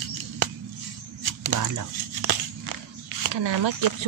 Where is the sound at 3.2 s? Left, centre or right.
Right.